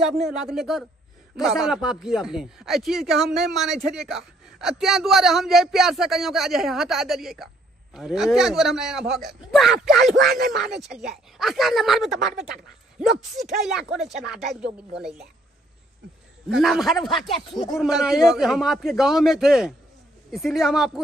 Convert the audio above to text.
आपने लात लेकर कैसा वाला पाप किया आपने? एहि चीज के हम नहीं मानै छलियै का, तें दुआरे हम जे प्यार से कहीं ओकरा जे हटा देलियै का। अरे तें दुआरे हमरा एना भऽ गेल। बाप काल हुआ नहीं मानै छलियै, अकरा न मारबै तऽ मारबै ककरा? लोक सिखै ला करै छै ना डाइन जोगिन बनै ला। नमहर भऽ के शुक्र मनाइए कि हम आपके गांव में थे, इसीलिए हम आपको।